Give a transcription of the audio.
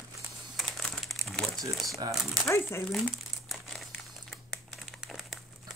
What's its Very savory.